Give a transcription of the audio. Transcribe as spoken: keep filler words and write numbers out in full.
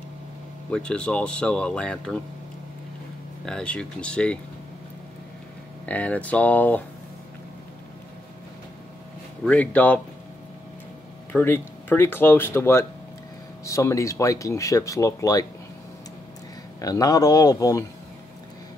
which is also a lantern, as you can see. And it's all rigged up pretty pretty close to what some of these Viking ships look like. And not all of them.